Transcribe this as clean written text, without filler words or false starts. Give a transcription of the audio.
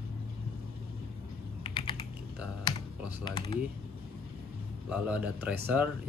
Kita close lagi. Lalu ada tracer.